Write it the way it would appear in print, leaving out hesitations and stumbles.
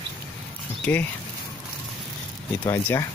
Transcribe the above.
Oke, itu aja.